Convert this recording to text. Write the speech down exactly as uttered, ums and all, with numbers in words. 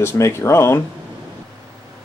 Just make your own.